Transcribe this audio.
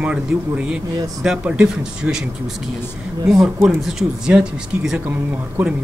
ماډل دی وګورئ، دا په different situation کې use کیږي. Mohr Coulomb څه چې زیات use کیږي، ځکه موږ Mohr Coulomb.